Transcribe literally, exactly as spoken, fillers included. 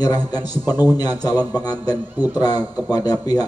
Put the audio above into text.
Menyerahkan sepenuhnya calon pengantin putra kepada pihak.